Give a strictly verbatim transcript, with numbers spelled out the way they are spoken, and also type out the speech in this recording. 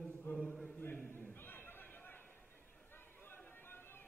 Город Котельники.